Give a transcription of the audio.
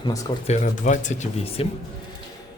У нас квартира 28.